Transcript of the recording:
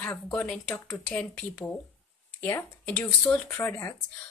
Have gone and talked to 10 people, yeah, and you've sold products.